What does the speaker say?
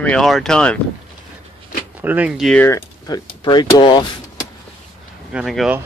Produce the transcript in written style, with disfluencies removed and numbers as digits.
Me a hard time. Put it in gear, put brake off. We're gonna go.